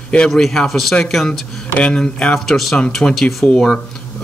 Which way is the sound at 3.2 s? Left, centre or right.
Centre.